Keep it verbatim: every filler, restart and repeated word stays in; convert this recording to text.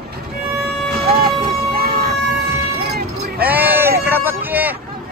ए, इकडे बघ की.